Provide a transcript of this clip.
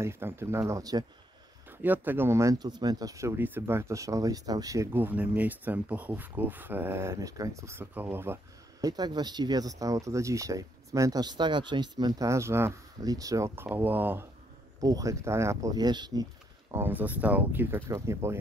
W tamtym nalocie. I od tego momentu cmentarz przy ulicy Bartoszowej stał się głównym miejscem pochówków mieszkańców Sokołowa. I tak właściwie zostało to do dzisiaj. Cmentarz, stara część cmentarza liczy około pół hektara powierzchni. On został kilkakrotnie